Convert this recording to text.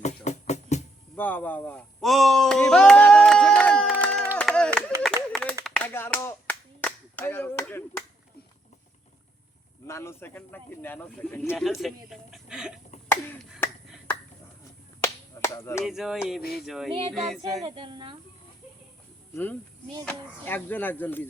বাহ বাহ বাহ। ও 11 11 সেকেন্ড, নানো সেকেন্ড নাকি ন্যানো সেকেন্ড? অসাধারণ। বিজয়ী বিজয়ী। মেয়েদের ছেলেদের না। হুম, মেয়েদের। একজন একজন।